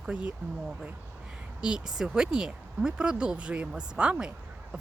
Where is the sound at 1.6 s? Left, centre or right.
Centre.